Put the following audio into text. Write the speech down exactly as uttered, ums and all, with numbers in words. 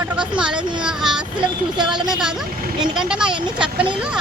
Water కోసం ఆలోచన అసలు చూసేవాళ్ళమే కాదు. ఎందుకంటే మా అన్ని చెప్పనీళ్ళు.